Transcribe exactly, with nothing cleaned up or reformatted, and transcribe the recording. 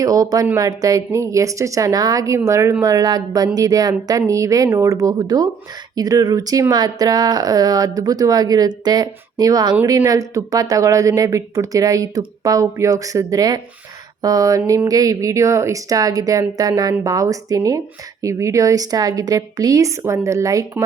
Open ಮಾಡ್ತಾಯಿದ್ನಿ, ಎಷ್ಟು ಚೆನ್ನಾಗಿ ಮರಳು ಮರಳಾಗಿ ಬಂದಿದೆ ಅಂತ ನೀವೇ ನೋಡಬಹುದು. ಇದ್ರ ರುಚಿ ಮಾತ್ರ ಅದ್ಭುತವಾಗಿರುತ್ತೆ. ನೀವು ಅಂಗಡಿನಲ್ಲಿ ತುಪ್ಪ ತಗೊಳ್ಳೋದನ್ನೇ ಬಿಟ್ಬಿಡ್ತೀರ ಈ ತುಪ್ಪ ಉಪಯೋಗಿಸಿದ್ರೆ. ನಿಮಗೆ ಈ ವಿಡಿಯೋ ಇಷ್ಟ ಆಗಿದೆ ಅಂತ ನಾನು ಭಾವಿಸ್ತೀನಿ. ಈ ವಿಡಿಯೋ ಇಷ್ಟ ಆಗಿದ್ದರೆ ಪ್ಲೀಸ್ ಒಂದು ಲೈಕ್.